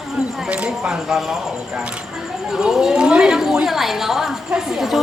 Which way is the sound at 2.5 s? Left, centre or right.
Centre.